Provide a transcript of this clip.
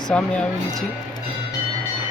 સામે આવેલી છે.